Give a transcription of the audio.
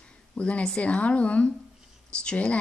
We're gonna set our loom straight.